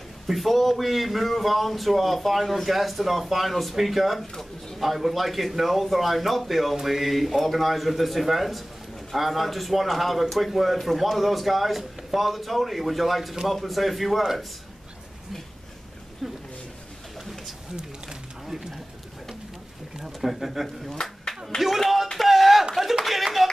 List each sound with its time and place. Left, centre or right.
0.3 s speech: centre
16.2 s speech: centre
17.2 s a sound: centre
17.7 s pigeon: centre
20.0 s speech: centre
21.5 s a sound: centre
23.0 s clapping: centre